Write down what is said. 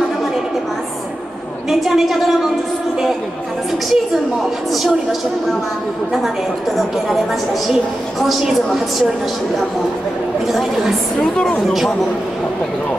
生で見てます。めちゃめちゃドラゴンズ好きで、昨シーズンも初勝利の瞬間は生で見届けられましたし、今シーズンも初勝利の瞬間も見届けてます。今日も。